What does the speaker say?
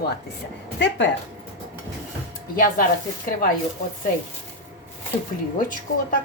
Тепер я зараз відкриваю цю плівочку, отак.